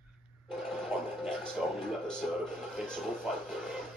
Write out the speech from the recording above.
On the next all-new episode of Invincible Fighter.